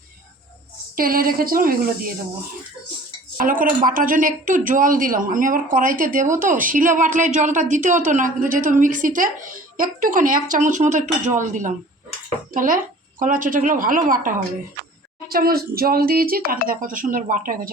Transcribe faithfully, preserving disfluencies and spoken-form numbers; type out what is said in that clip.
টেলে রেখেছিলাম, এগুলো দিয়ে দেবো। ভালো করে বাটার জন্য একটু জল দিলাম। আমি আবার কড়াইতে দেবো তো, শিলে বাটলায় জলটা দিতে হতো না, কিন্তু যেহেতু মিক্সিতে একটুখানি এক চামচ মতো একটু জল দিলাম, তাহলে কলার চোচাগুলো ভালো বাটা হবে। এক চামচ জল দিয়েছি, তাতে দেখো কত সুন্দর বাটা হয়ে গেছে।